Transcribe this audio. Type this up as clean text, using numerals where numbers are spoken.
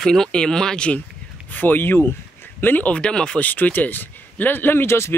Imagine for you. Many of them are frustrated. Let me just be.